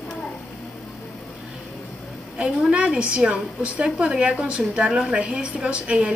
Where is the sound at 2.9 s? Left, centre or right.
Right.